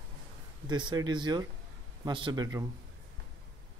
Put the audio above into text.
This side is your master bedroom.